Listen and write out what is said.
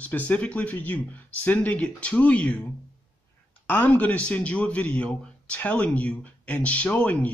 Specifically for you, sending it to you, I'm going to send you a video telling you and showing you.